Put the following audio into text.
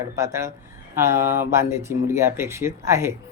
पातळ बांध्याची मुलगी अपेक्षित आहे.